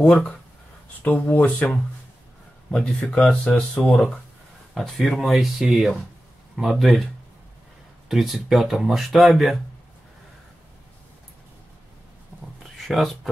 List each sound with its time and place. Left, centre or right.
0.0 s speech: centre
4.7 s speech: centre
8.1 s speech: centre
12.8 s speech: centre